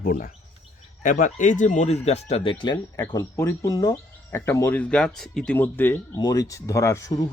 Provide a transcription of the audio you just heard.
না। এবার এই যে মরিচ গাছটা দেখলেন, এখন পরিপূর্ণ একটা মরিচ গাছ, ইতিমধ্যে মরিচ ধরা শুরু।